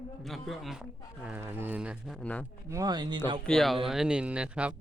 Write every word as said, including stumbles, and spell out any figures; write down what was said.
นะเปรี้ยว อ่านี่นะฮะนะ ว่าไอ้นี่ ก็เปรี้ยวไอ้นินนะครับ